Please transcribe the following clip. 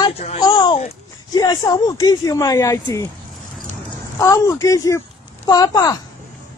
At all. Yes, I will give you my ID. I will give you, Papa.